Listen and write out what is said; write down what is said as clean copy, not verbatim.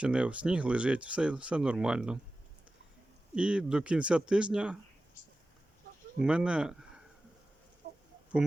Чинив, сніг лежить, все нормально. І до кінця тижня у мене.